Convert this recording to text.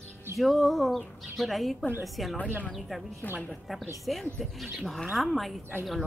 Yo por ahí cuando decía, no, la mamita Virgen cuando está presente, nos ama y hay olor.